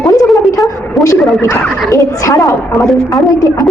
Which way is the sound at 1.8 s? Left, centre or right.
Left.